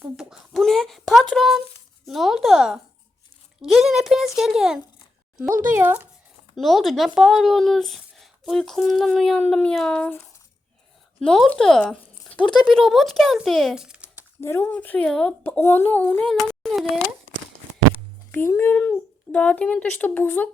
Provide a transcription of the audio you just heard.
Bu ne? Patron. Ne oldu? Gelin hepiniz gelin. Ne oldu ya? Ne oldu? Ne bağırıyorsunuz? Uykumdan uyandım ya. Ne oldu? Burada bir robot geldi. Ne robotu ya? O ne lan öyle? Bilmiyorum. Daha demin işte bozuk.